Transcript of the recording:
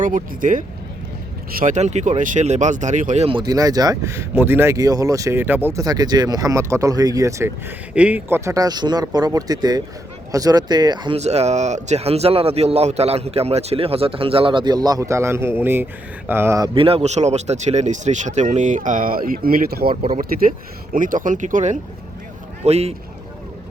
পরবর্তীতে শয়তান কি করে, সে লেবাসধারী হয়ে মদিনায় যায়। মদিনায় গিয়ে হলো সে এটা বলতে থাকে যে মুহাম্মদ কতল হয়ে গিয়েছে। এই কথাটা শোনার পরবর্তীতে হজরতে যে হানজালা রাদিয়াল্লাহু তাআলা আনহুকে আমরা ছিলি, হজরত হানজালা রাদিয়াল্লাহু তাআলা আনহু উনি বিনা গোসল অবস্থায় ছিলেন, স্ত্রীর সাথে উনি মিলিত হওয়ার পরবর্তীতে উনি তখন কি করেন, ওই